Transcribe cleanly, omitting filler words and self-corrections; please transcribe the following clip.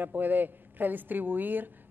Puede redistribuir.